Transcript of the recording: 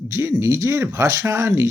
যে নিজের ভাষা।